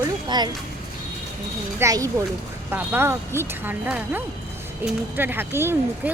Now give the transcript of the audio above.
বলুক আর যাই বলুক, বাবা কি ঠান্ডা না, এই মুখটা ঢাকিনি, মুখে।